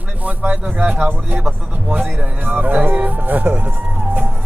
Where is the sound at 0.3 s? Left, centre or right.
Right.